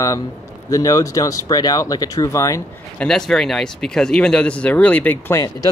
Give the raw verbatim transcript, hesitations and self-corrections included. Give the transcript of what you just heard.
Um, the nodes don't spread out like a true vine, and that's very nice because even though this is a really big plant, it doesn't